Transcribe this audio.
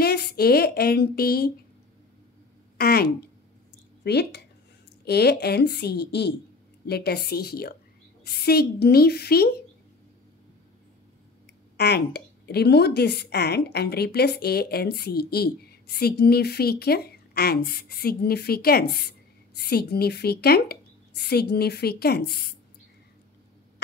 ANT and with ANCE. Let us see here. Significant. Remove this and replace ANCE. Significance, significance, significant, significance.